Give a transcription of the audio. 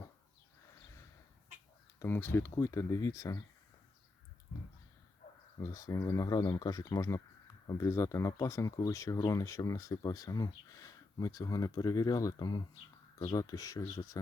Тому слідкуйте, дивіться за своїм виноградом. Кажуть, можна обрізати на пасинку вище грони, щоб не сипався. Ну, ми цього не перевіряли, тому казати щось за це.